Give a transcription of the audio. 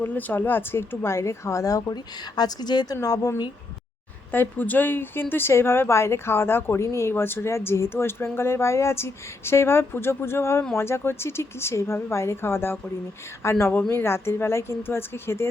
বললো চলো আজকে একটু বাইরে খাওয়া দাওয়া করি। আজকে যেহেতু নবমী, তাই পুজোয় কিন্তু সেইভাবে বাইরে খাওয়া দাওয়া করিনি এই বছরে। আর যেহেতু ওয়েস্ট বেঙ্গলের বাইরে আছি, সেইভাবে পুজোভাবে মজা করছি ঠিকই, সেইভাবে বাইরে খাওয়া দাওয়া করিনি। আর নবমীর রাতের বেলায় কিন্তু আজকে খেতে।